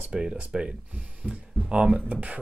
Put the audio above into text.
Spade a spade. The